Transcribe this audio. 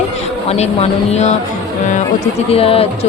অনেক মাননীয় অতিথিরা।